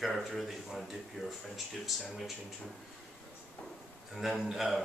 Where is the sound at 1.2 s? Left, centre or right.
Centre.